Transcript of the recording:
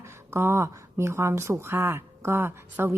ก็มีความสุขค่ะ ก็สวี